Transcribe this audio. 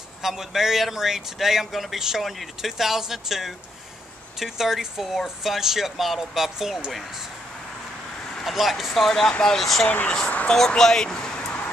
I'm with Marietta Marine. Today I'm going to be showing you the 2002 234 Funship model by Four Winds. I'd like to start out by showing you this four-blade